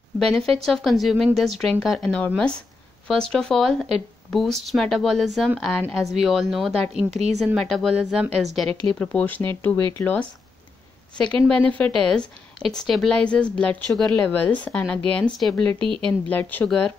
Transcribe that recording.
Benefits of consuming this drink are enormous. First of all, it boosts metabolism, and as we all know that increase in metabolism is directly proportionate to weight loss. Second benefit is it stabilizes blood sugar levels, and again stability in blood sugar